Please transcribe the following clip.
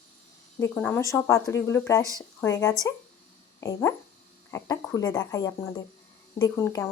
দেখুন আমার সব পাতুরিগুলো প্রায় হয়ে গেছে। এবার একটা খুলে দেখাই আপনাদের, দেখুন কেমন।